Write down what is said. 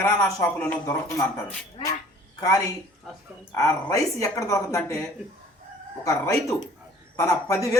కిరాణా షాపులోనో దొరుకుతుంది అంటారు. కానీ ఆ రైస్ ఎక్కడ దొరుకుతుందంటే ఒక రైతు తన 10,000.